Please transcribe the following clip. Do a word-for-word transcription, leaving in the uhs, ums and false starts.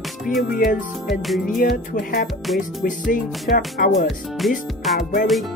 Experienced engineer to help with within twelve hours. These are very